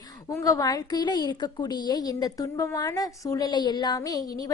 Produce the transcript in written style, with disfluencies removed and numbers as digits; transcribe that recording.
உங்க வாழ்க்கையில இருக்கக்கூடிய இந்த துன்பமான சூழ்நிலை எல்லாமே இனி.